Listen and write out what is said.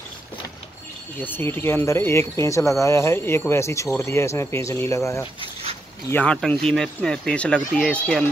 ये सीट के अंदर एक पेंच लगाया है, एक वैसी छोड़ दिया है, इसमें पेंच नहीं लगाया। यहाँ टंकी में पेंच लगती है इसके अंदर।